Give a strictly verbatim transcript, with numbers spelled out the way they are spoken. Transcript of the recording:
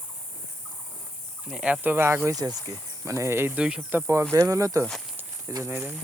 মানে এত রাগ হয়েছে আজকে, মানে এই দুই সপ্তাহ পর বের হলো তো, এই জন্য।